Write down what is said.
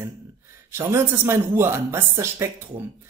Schauen wir uns das mal in Ruhe an. Was ist das Spektrum?